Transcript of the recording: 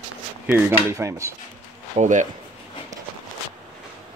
Here, you're going to be famous. Hold that.